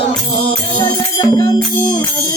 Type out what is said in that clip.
ఎడతెగకనున్నది.